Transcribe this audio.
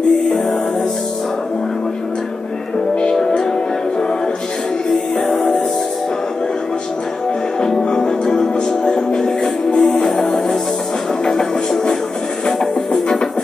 Be honest. All I wanted was a little bit of honesty. Be honest. All I wanted was a little bit. All I wanted was a little bit. Be honest. All I wanted was a little bit.